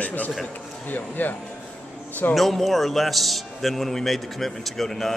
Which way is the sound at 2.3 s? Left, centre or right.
Centre.